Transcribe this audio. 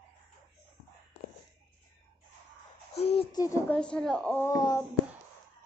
Dito guys sa loob.